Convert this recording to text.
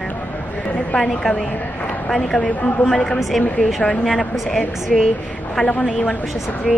Nagpanic kami. Panic kami. Bumalik kami sa immigration. Hinanap ko sa x-ray. Akala ko naiwan ko siya sa train.